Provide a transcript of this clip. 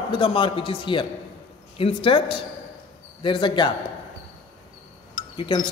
To the mark which is here. Instead, there is a gap. You can